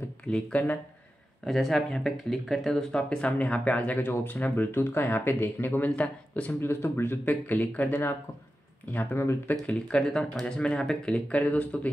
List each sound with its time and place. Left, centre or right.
0.3 s speech: centre
1.4 s speech: centre
6.6 s speech: left
9.7 s speech: centre